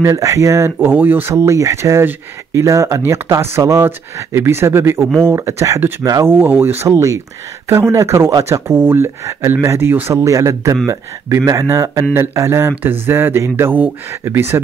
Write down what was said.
من الأحيان وهو يصلي يحتاج إلى أن يقطع الصلاة بسبب أمور تحدث معه وهو يصلي. فهناك رؤى تقول المهدي يصلي على الدم، بمعنى أن الآلام تزداد عنده بسبب.